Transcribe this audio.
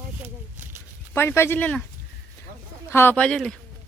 पाणी पाहिजे ना? हा, पाहिजे.